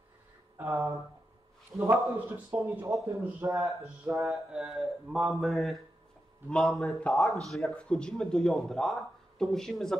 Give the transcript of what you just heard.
No warto jeszcze wspomnieć o tym, że mamy tak, że jak wchodzimy do jądra, to musimy